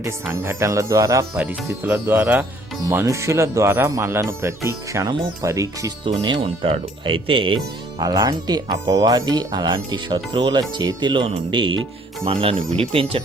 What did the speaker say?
సంఘటనల ద్వారా, పరిస్థితుల ద్వారా, మనుష్యుల ద్వారా మనలను ప్రతి క్షణము పరీక్షిస్తూనే ఉంటాడు. అయితే అలాంటి అపవాది, అలాంటి శత్రువుల చేతిలో నుండి మనలను విడిపించ.